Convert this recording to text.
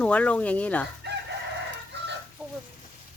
หัวลงอย่างนี้เหรอ